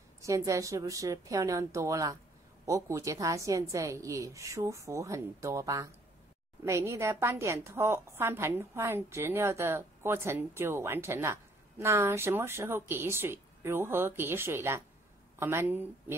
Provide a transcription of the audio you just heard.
现在是不是漂亮多了？我估计它现在也舒服很多吧。美丽的斑点托换盆换植料的过程就完成了。那什么时候给水？如何给水呢？我们明。